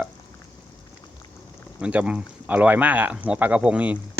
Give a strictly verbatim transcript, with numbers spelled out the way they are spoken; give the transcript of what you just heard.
มันจะอร่อยมากอะหัวปลากระพงนี่